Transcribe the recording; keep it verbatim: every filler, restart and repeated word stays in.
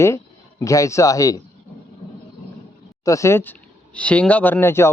घ्यायचं आहे. तसेच शेंगा भरण्याच्या.